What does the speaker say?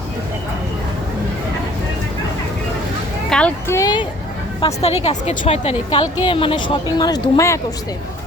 কালকে 5 তারিখ, আজকে 6 তারিখ। কালকে মানে শপিং মানুষ ধুমায়া করছে।